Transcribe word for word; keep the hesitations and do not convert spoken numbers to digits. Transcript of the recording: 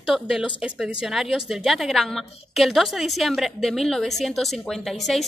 De los expedicionarios del Yate Granma, que el doce de diciembre de mil novecientos cincuenta y seis.